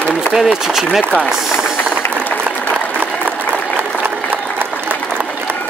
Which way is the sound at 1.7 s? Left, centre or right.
Left.